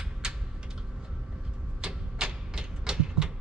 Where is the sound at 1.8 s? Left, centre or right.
Centre.